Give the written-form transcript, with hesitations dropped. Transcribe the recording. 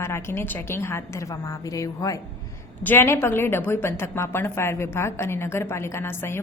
રાખીને ચેકિંગ હાથ ધરવામાં આવી રહ્યું હોય, જેને પગલે ડભોઈ પંથકમાં પણ ફાયર વિભાગ અને નગરપાલિકાના સંયુક્ત